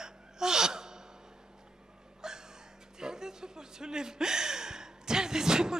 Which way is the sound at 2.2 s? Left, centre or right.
Centre.